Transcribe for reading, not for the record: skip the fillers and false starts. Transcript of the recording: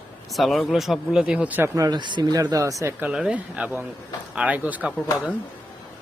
সালোয়ারগুলো সবগুলোতেই হচ্ছে আপনার সিমিলার দেওয়া আছে এক কালারে এবং 2.5 গজ কাপড় পাবেন।